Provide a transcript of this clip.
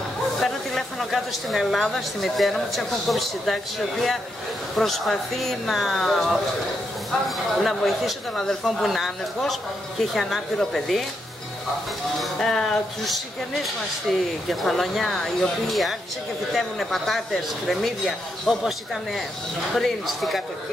Παίρνω τηλέφωνο κάτω στην Ελλάδα, στη μητέρα μου, της έχουν κόψει συντάξη, η οποία προσπαθεί να βοηθήσει τον αδελφό που είναι άνεργος και έχει ανάπηρο παιδί. Τους συγγενείς μας στη Κεφαλονιά, οι οποίοι άρχισαν και φυτεύουν πατάτες, κρεμμύδια, όπως ήταν πριν στην κατοχή.